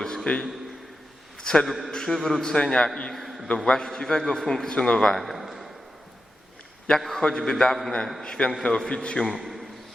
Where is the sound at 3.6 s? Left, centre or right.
Left.